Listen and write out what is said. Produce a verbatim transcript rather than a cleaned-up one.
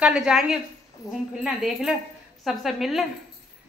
कल जाएंगे घूम फिरना, देख ले, सबसे मिल ले।